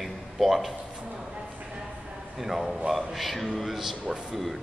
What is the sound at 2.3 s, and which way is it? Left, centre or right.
A man's voice, centre.